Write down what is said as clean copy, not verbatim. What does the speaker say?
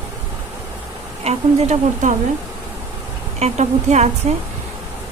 এখন যেটা করতে হবে, একটা পুঁথি আছে।